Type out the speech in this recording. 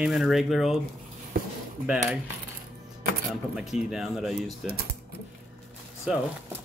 Came in a regular old bag. Put my key down that I used to. So.